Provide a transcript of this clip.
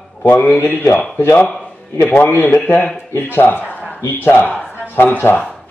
보강연결이죠. 그죠? 이게 보강연결 몇 회? 1차, 2차, 3차.